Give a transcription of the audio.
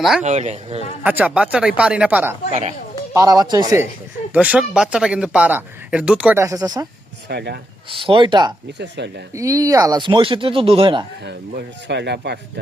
না? হ্যাঁ। আচ্ছা, বাচ্চাটাই পারি না পাড়া? পাড়া। পাড়া বাচ্চা হইছে। দর্শক, বাচ্চাটা কিন্তু পাড়া। এর দুধ কয়টা আছে চাচা? ছয়টা। ছয়টা? নিচে ছয়টা। ই আলাস, মহিষের তো দুধ হয় না। হ্যাঁ, ছয়টা পাঁচটা।